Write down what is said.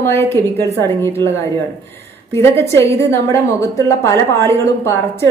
Chemicals അടങ്ങിയിട്ടുള്ള കാര്യമാണ്. അപ്പൊ ഇതൊക്കെ ചെയ്ത് നമ്മുടെ മുഖത്തുള്ള പല പാളികളും.